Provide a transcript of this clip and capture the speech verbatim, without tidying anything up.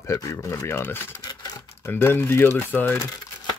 Heavy, if I'm gonna be honest. And then the other side.